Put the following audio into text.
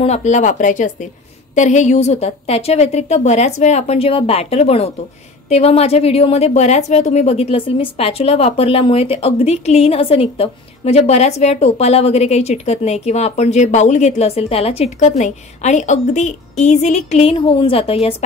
म्हणून आपल्याला वापरायचे असतील तर हे यूज होतात. त्याच्या व्यतिरिक्त बऱ्याच वेळा आपण जेव्हा बॅटर बनवतो तेव्हा माझ्या व्हिडिओमध्ये बऱ्याच वेळा तुम्ही बघितलं असेल मी स्पॅच्युला वापरल्यामुळे ते अगदी क्लीन असं निघतं, म्हणजे बऱ्याच वेळा टोपाला वगैरे काही चिटकत नाही किंवा आपण जे बाउल घेतलं असेल त्याला चिटकत नाही आणि अगदी इझिली क्लीन होऊन जातं या.